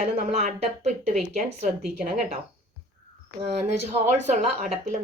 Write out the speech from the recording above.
നമ്മൾ അടപ്പിട്ട് വെക്കാൻ ശ്രദ്ധിക്കണം കേട്ടോ. എന്ന് വെച്ചാൽ ഹോൾസ് ഉള്ള അടപ്പിൽ.